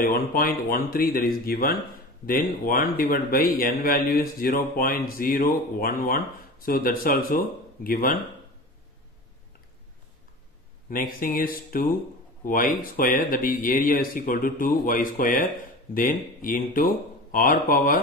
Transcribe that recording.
1.13, that is given. Then 1 divided by n value is 0.011, so that's also given. Next thing is 2y square, that is area is equal to 2y square, then into r power.